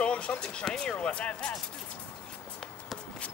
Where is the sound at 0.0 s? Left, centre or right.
Centre.